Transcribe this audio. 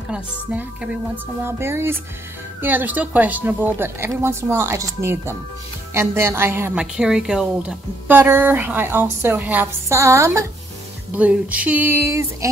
On a snack every once in a while. Berries, you know, they're still questionable, but every once in a while I just need them. And then I have my Kerrygold butter. I also have some blue cheese.